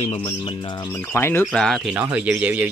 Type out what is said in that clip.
Khi mà mình khuấy nước ra thì nó hơi dẻo dẻo dẻo.